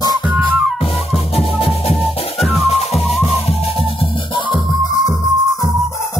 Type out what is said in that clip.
(no speech)